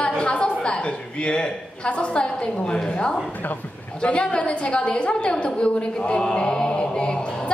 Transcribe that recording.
5살. 지금 위에 5살 때인 것 같아요. 왜냐하면 제가 4살 때부터 무용을 했기 때문에 네.